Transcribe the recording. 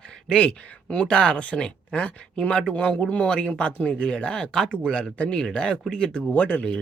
டேய் மூட்டா அரசனே, நீ மாட்டு உன் குடும்பம் வரைக்கும் பார்த்துன்னு இருக்கிறியடா, காட்டுக்குள்ளார தண்ணி இல்லைடா, குடிக்கிறதுக்கு ஹோட்டல்.